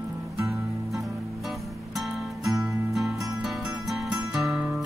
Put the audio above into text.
(no speech)